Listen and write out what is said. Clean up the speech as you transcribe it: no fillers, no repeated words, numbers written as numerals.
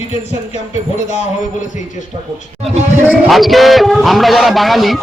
Detention ক্যাম্পে ভরে দেওয়া হবে বলে সেই চেষ্টা করছে। আজকে আমরা যারা বাঙালি।